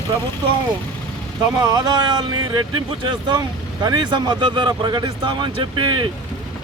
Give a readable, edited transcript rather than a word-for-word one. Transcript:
ప్రభుత్వం తమ ఆదాయాల్ని రెట్టింపు చేస్తాం, కనీస మద్దతు ధర ప్రకటిస్తామని చెప్పి.